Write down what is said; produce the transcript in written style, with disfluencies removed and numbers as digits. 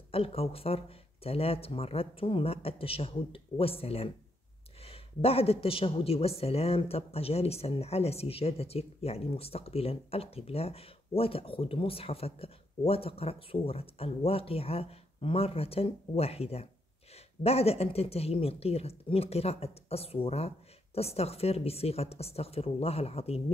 الكوثر 3 مرات، ثم التشهد والسلام. بعد التشهد والسلام تبقى جالسا على سجادتك، يعني مستقبلا القبلة، وتأخذ مصحفك وتقرأ سورة الواقعة مرة واحدة. بعد أن تنتهي من قراءة السورة تستغفر بصيغة أستغفر الله العظيم.